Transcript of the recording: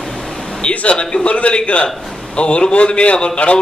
ஈசா நபி மறுதளிக்கிறார். ஒருபோதுமே அவர் கடவுள்.